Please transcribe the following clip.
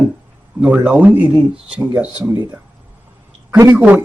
놀라운 일이 생겼습니다. 그리고